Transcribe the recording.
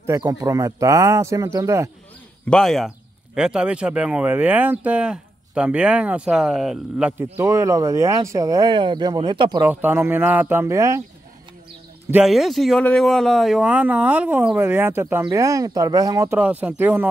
Te comprometas, ¿sí me entendés? Vaya, esta bicha es bien obediente también, o sea, la actitud y la obediencia de ella es bien bonita, pero está nominada también. De ahí, si yo le digo a la Johanna algo, es obediente también, tal vez en otros sentidos no.